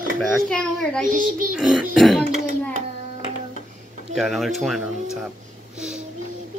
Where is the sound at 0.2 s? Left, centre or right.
Centre.